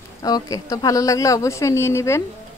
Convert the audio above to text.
ওকে, তো ভালো লাগলে অবশ্যই নিয়ে নেবেন।